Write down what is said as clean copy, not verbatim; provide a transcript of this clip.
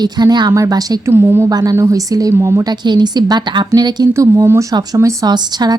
এখানে আমার বাসায় একটু মোমো বানানো হয়েছিল, এই মোমোটা খেয়ে নিছি। বাট আপনারা কিন্তু মোমো সবসময় সস ছাড়া